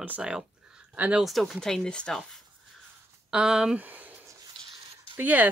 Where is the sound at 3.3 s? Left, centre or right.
Centre.